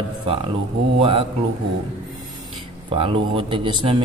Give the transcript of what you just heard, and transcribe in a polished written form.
Fa'luhu wa akluhu. Fa'luhu tegasna.